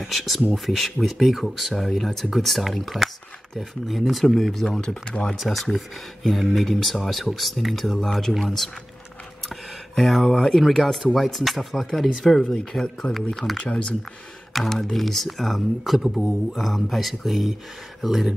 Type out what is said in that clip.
Small fish with big hooks, so you know it's a good starting place, definitely. And then sort of moves on to provides us with, you know, medium-sized hooks, then into the larger ones. Now, in regards to weights and stuff like that, he's very, very cleverly kind of chosen these clippable, basically leaded.